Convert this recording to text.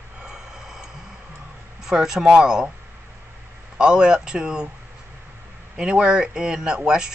For tomorrow, all the way up to anywhere in West.